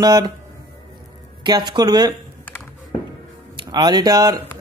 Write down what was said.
আপনার ক্যাচ করবে। আর এটার